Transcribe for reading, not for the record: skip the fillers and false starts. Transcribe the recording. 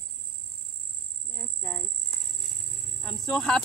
Yes, guys. I'm so happy.